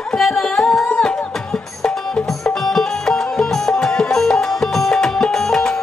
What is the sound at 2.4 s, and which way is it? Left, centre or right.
Music, centre.